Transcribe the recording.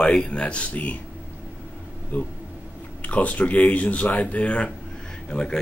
And that's the cluster gauge inside there. And like I